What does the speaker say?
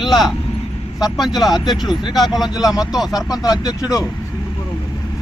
జిల్లా సర్పంచుల అధ్యక్షుడు, శ్రీకాకుళం జిల్లా మొత్తం సర్పంచుల అధ్యక్షుడు.